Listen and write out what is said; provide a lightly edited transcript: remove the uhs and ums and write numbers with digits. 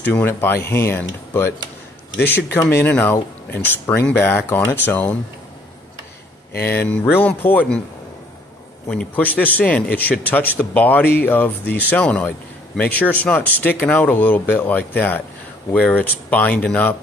Doing it by hand, but this should come in and out and spring back on its own. And real important, when you push this in, it should touch the body of the solenoid. Make sure it's not sticking out a little bit like that, where it's binding up.